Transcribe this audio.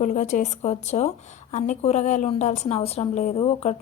సింపుల్గా చేసుకోవచ్చు. అన్ని కూరగాయలు ఉండాల్సిన అవసరం లేదు. ఒక